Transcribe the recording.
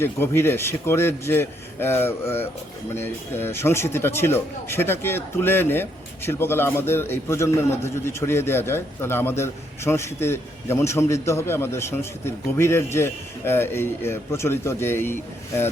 যে গভীরে শেকড়ের যে মানে সংস্কৃতিটা ছিল সেটাকে তুলে এনে শিল্পকলা আমাদের এই প্রজন্মের মধ্যে যদি ছড়িয়ে দেওয়া যায়, তাহলে আমাদের সংস্কৃতি যেমন সমৃদ্ধ হবে, আমাদের সংস্কৃতির গভীরের যে এই প্রচলিত যে এই।